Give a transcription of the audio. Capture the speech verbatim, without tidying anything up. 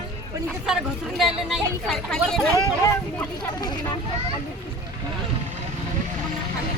पण इथे सारं घसरून राहिलं नाही, खाली.